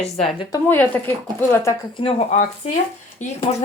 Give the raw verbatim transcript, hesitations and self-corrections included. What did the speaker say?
Зайде. Тому я таких купила, так як в нього акція. Їх можна.